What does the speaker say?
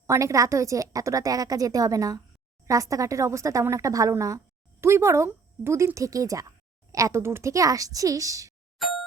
অনেক রাত হয়েছে, এত রাতে একা একা যেতে হবে না। রাস্তাঘাটের অবস্থা তেমন একটা ভালো না। তুই বরং দুদিন থেকে যা, এত দূর থেকে আসছিস।